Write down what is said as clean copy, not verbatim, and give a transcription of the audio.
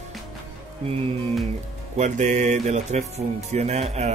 Cuál de los tres funciona.